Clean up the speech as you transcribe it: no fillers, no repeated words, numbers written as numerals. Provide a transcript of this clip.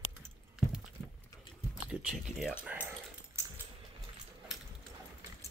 Let's go check it out.